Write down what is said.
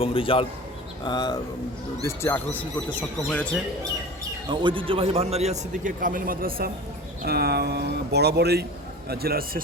এবং রেজাল্ট দৃষ্টি আকর্ষণ করতে সক্ষম হয়েছে। ঐতিহ্যবাহী ভান্ডারিয়া সিদ্দিকীয়া কামিল মাদ্রাসা বরাবরই জেলার শ্রেষ্ঠ।